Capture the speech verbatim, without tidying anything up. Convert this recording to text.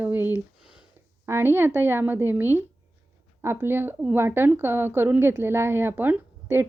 येईल. आणि आता यामध्ये मी आपले वाटण क करून घेतलेलं आहे आपण ते.